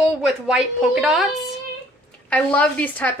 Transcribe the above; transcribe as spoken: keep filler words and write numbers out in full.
With white polka dots. I love these type